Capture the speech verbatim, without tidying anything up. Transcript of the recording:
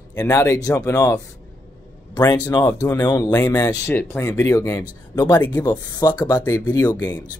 And now they jumping off, branching off, doing their own lame ass shit, playing video games. Nobody give a fuck about their video games.